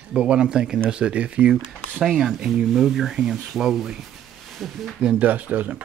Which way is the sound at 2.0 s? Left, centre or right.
Centre.